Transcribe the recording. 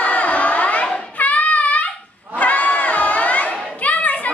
今日も一緒。